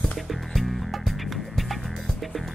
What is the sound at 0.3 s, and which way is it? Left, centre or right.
Music, centre.